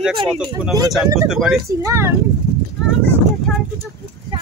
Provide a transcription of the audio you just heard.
কতক্ষণ আমরা চান করতে পারি।